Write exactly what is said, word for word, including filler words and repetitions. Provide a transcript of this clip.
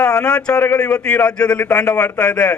ಅನಾಚಾರಗಳು ಇವತ್ತು ಈ ರಾಜ್ಯದಲ್ಲಿ ತಾಂಡವಾಡ್ತಾ ಇದೆ.